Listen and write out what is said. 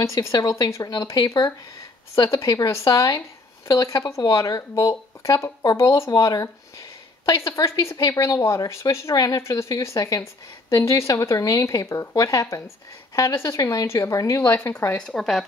Once you have several things written on the paper, set the paper aside, fill a cup of water, cup or bowl of water. Place the first piece of paper in the water, swish it around after the few seconds, then do so with the remaining paper. What happens? How does this remind you of our new life in Christ or baptism?